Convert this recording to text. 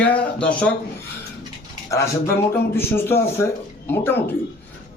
দর্শক, রাশেদ ভাই মোটামুটি সুস্থ আছে, মোটামুটি।